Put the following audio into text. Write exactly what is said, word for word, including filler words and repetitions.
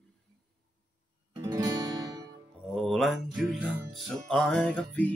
Olen küllalt su aega.